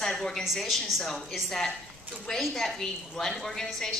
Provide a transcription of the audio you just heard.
Of organizations, though, is that the way that we run organizations.